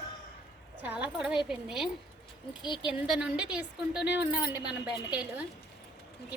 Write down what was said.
చాలా పొడవైపోయింది. ఇంక ఈ కింద నుండి తీసుకుంటూనే ఉన్నామండి మనం బెండకాయలు. ఇంక.